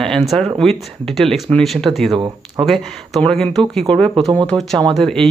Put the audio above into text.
Answer with detail এক্সপ্লেনেশনটা দিয়ে দেবো। ওকে, তোমরা কিন্তু কী করবে, প্রথমত হচ্ছে আমাদের এই